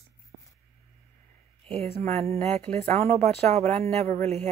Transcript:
Here's my necklace. I don't know about y'all, but I never really had.